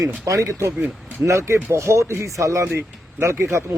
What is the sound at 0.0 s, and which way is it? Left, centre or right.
Speech, right.